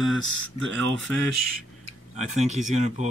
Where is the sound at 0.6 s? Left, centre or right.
Right.